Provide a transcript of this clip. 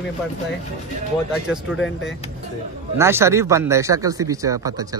में पढ़ता है, बहुत अच्छा स्टूडेंट है ना, शरीफ बंदा है, शक्ल से भी पता चल।